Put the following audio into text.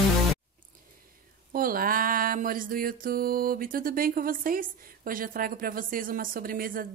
Olá, amores do YouTube, tudo bem com vocês? Hoje eu trago para vocês uma sobremesa